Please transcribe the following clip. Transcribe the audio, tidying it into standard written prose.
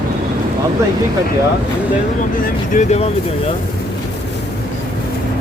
Az da gidelim hadi ya. Hem dayanamam diyorsun hem videoya devam ediyorsun ya.